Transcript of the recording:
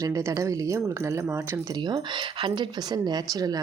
2 தடவையிலேயே உங்களுக்கு நல்ல மாற்றம் தெரியும். 100% நேச்சுரலாக.